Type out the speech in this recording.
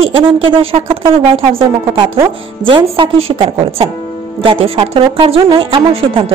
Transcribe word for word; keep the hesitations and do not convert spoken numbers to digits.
সিএনএনকে দেওয়া সাক্ষাৎকারে হোয়াইট হাউসের মুখপাত্র জেন সাকি স্বীকার করেছেন, জাতীয় স্বার্থ রক্ষার জন্য এমন সিদ্ধান্ত।